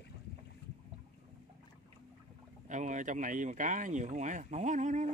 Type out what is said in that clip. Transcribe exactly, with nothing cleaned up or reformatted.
Ở trong này mà cá nhiều không phải nó nó nó.